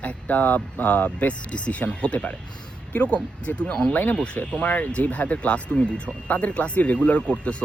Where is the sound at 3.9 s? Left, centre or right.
Left.